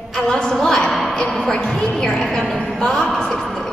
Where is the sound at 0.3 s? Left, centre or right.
Centre.